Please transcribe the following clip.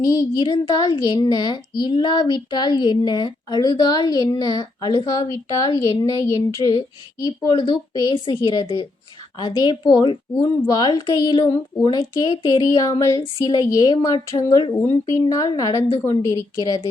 நீ இருந்தால் என்ன, இல்லாவிட்டால் என்ன, அழுதால் என்ன, அழுகாவிட்டால் என்ன என்று இப்பொழுது பேசுகிறது. அதேபோல் உன் வாழ்க்கையிலும் உனக்கே தெரியாமல் சில ஏமாற்றங்கள் உன் பின்னால் நடந்து கொண்டிருக்கிறது.